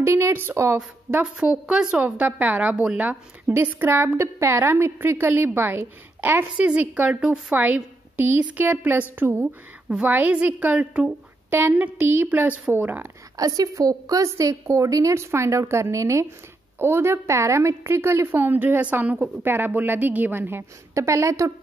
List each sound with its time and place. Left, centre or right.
0.0 s a woman's voice: right
1.2 s a woman's voice: centre
9.8 s a woman's voice: centre
13.4 s a woman's voice: right
14.3 s a woman's voice: right